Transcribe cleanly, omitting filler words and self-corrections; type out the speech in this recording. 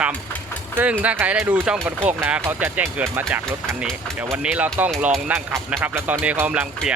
ำซึ่งถ้าใครได้ดูช่องคนโคกนะเขาจะแจ้งเกิดมาจากรถคันนี้ เดี๋ยววันนี้เราต้องลองนั่งขับนะครับ แล้วตอนนี้เขากำลังเปลี่ยน